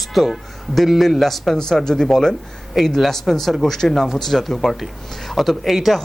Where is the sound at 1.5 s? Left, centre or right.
Centre.